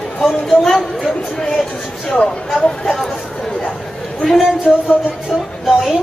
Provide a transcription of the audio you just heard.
공정한 정치를 해 주십시오 라고 부탁하고 싶습니다. 우리는 저소득층, 노인,